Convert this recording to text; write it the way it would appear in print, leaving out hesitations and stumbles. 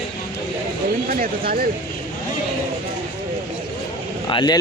गोविंद पण येतो, चालेल. आले.